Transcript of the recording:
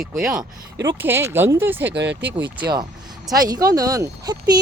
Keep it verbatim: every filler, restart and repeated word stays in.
있고요. 이렇게 연두색을 띠고 있죠. 자, 이거는 햇빛.